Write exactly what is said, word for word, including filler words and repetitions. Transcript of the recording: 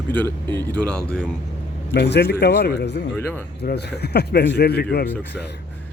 İdol, e, idol aldığım Benzerlik de var biraz, değil mi? Öyle mi? Biraz benzerlik var. Çok sağ olun.